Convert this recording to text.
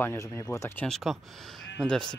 Żeby nie było tak ciężko. Będę wsypywał.